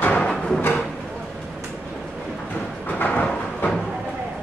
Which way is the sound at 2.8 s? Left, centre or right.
Left.